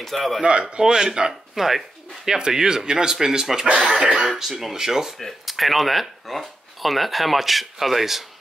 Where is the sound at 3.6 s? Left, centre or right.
Right.